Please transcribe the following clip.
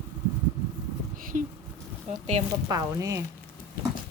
เราเตรียมกระเป๋านี่